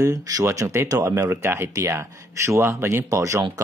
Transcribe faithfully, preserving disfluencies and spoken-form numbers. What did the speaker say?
Xua chẳng tế cho America hay tia xua là những bỏ rong.